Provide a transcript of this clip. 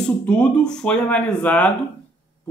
Isso tudo foi analisado.